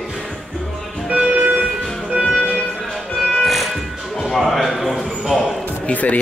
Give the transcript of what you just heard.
Oh, wow, I had to go into the vault. He said he